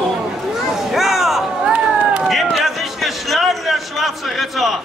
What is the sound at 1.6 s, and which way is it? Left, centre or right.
Run, centre.